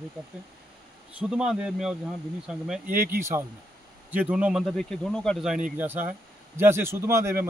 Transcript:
करते हैं। सुदामादेव में और जहाँ बिनी संघ में एक ही साल में ये दोनों मंदिर देखिए, दोनों का डिज़ाइन एक जैसा है। जैसे सुदामादेव में।